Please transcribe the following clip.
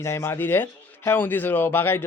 နိုင်ပါသေးတယ်။ ဟဲ့အောင်ဒီဆိုတော့ဘာဂိုက်။